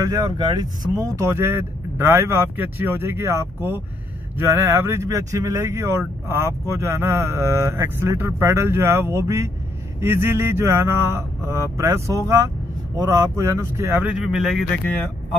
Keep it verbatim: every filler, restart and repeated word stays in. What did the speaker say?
जाए और गाड़ी स्मूथ हो जाए, ड्राइव आपकी अच्छी हो जाएगी, आपको जो है ना एवरेज भी अच्छी मिलेगी और आपको जो है ना एक्सीलेटर पेडल जो है वो भी इजीली जो है ना प्रेस होगा और आपको जो है ना उसकी एवरेज भी मिलेगी। देखें।